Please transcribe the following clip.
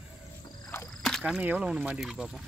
கம்மி எவ்வளோ ஒன்று மாட்டிருக்கு பார்ப்போம்.